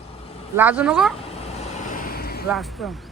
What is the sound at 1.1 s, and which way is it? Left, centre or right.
Vehicle, centre.